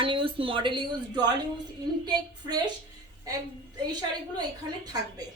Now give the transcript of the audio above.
Use, model use, doll use, intact fresh, এই শাড়িগুলো এখানে থাকবে।